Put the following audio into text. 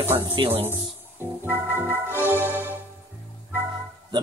Different feelings. The